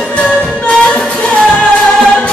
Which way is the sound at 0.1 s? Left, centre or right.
Left.